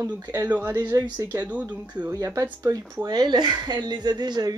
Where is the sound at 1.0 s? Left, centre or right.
Right.